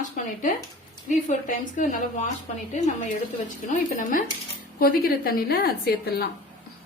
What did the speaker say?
Wash பண்ணிட்டு 3-4 டைம்ஸ்க்கு நல்லா wash பண்ணிட்டு நம்ம எடுத்து வச்சுக்கணும். இப்போ நம்ம கொதிக்கிற தண்ணியில சேர்த்துடலாம்.